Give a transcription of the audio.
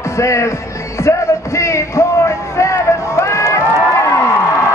Says 17.75.